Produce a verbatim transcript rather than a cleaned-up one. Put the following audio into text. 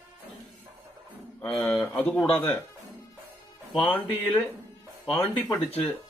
അതുകൂടാതെ പാണ്ടിയില് പാണ്ടി പഠിച്ച്.